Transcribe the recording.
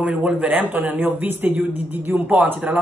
il Wolverhampton, ne ho viste di un po', anzi tra l'altro.